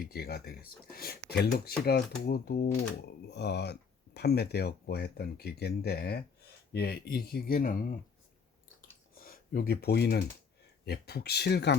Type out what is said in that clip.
기계가 되겠습니다. 갤럭시라고도 판매되었고 했던 기계인데, 예, 이 기계는 여기 보이는, 예, 북실감.